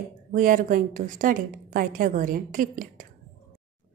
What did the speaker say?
We are going to study Pythagorean triplet.